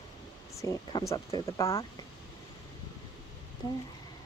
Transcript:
See, it comes up through the back. There.